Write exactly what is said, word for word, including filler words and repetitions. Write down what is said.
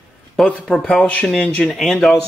Both the propulsion engine and also